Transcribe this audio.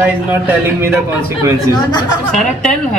Is not telling me the consequences. Sarah, tell her.